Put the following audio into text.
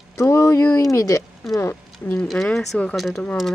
どういう意味でもう人間ね、すごいかというと、まあ。